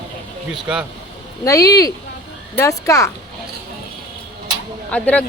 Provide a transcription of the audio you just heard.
20 का? नहीं, 10 का. अद्रक.